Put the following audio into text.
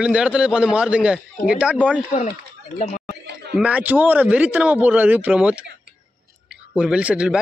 இந்த இடத்துல பந்து மாறுதுங்க. இங்கே dot ball. Match ஓவரை வெறித்தனமாக போடுறாரு பிரமோத். ஒரு வெல் செட்டில்.